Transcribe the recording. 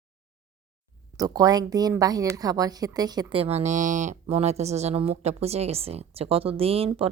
তো কয়েকদিন বাহিরের খাবার খেতে খেতে মানে মনে হইতেছে যেন মুখটা পুচে গেছে, যে কতদিন পর।